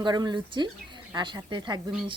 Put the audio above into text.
গরম লুচি আর সাথে থাকবে মিষ্টি।